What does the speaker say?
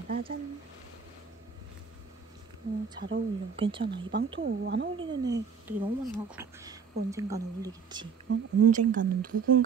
짜잔. 잘 어울려. 괜찮아. 이 망토 안 어울리는 애들이 너무 많아갖고 언젠가는 어울리겠지. 응? 언젠가는 누군가.